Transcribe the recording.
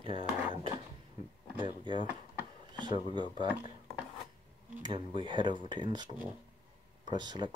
And there we go. So we go back and we head over to install, press select.